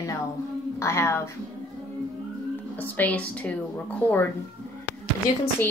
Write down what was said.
I have a space to record. As you can see,